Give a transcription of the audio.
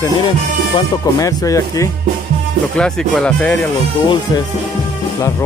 Miren cuánto comercio hay aquí. Lo clásico de la feria, los dulces, la ropa.